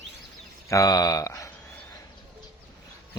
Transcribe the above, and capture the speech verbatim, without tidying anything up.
ก็